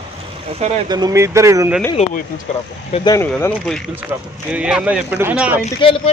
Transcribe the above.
సరే అయితే నువ్వు మీ ఇద్దరు ఈడ ఉండండి, నువ్వు పోయి పిలుచుకురాపో. పెద్ద నువ్వు కదా, నువ్వు పోయి పిలుచుకురాపో. ఏ అన్నా చెప్పిండు పిలుచుకురాపో. ఇంటికి వెళ్ళిపోయి.